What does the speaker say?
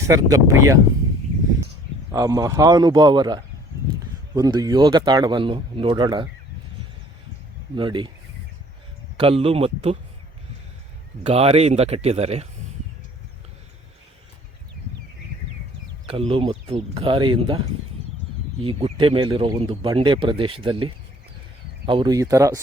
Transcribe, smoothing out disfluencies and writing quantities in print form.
ನಿಸರ್ಗಪ್ರಿಯ ಆ ಮಹಾನುಭಾವರ ಒಂದು ಯೋಗ ತಾಣವನ್ನು ನೋಡೋಣ. ನೋಡಿ, ಕಲ್ಲು ಮತ್ತು ಗಾರೆಯಿಂದ ಕಟ್ಟಿದ್ದಾರೆ. ಕಲ್ಲು ಮತ್ತು ಗಾರೆಯಿಂದ ಈ ಗುಟ್ಟೆ ಮೇಲಿರೋ ಒಂದು ಬಂಡೆ ಪ್ರದೇಶದಲ್ಲಿ ಅವರು ಈ ಥರ.